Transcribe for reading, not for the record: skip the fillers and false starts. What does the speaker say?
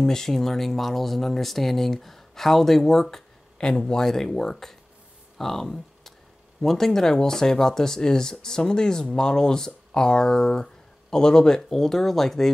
Machine learning models and understanding how they work and why they work. One thing that I will say about this is some of these models are a little bit older, like